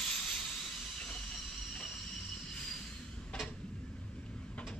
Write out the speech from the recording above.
(no speech)